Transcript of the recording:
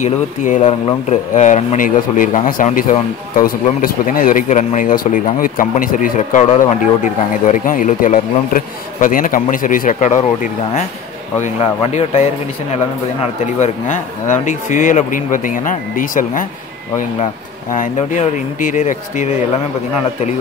77,000 kilometre run பண்ணியிருக்கா சொல்லியிருக்காங்க. 77,000 kilometres பார்த்தீங்கன்னா இது வரைக்கும் ரன் பண்ணியிருக்கா சொல்லியிருக்காங்க. With company service ரெக்கார்டோட வண்டி ஓட்டியிருக்காங்க. இது வரைக்கும் 77,000 கிலோமீட்டர் பார்த்தீங்கன்னா கம்பெனி சர்வீஸ் ரெக்கார்டோட ஓட்டியிருக்காங்க. ஓகேங்களா? வண்டியோட டயர் கண்டிஷன் எல்லாமே பார்த்தீங்கன்னா நல்லா தெளிவாக இருக்குங்க. அந்த வண்டிக்கு ஃபியூயல் அப்படின்னு பார்த்தீங்கன்னா டீசலுங்க. ஓகேங்களா? இந்த வண்டியோட இன்டீரியர் எக்ஸ்டீரியர் எல்லாமே பார்த்தீங்கன்னா நல்லா தெளிவாக.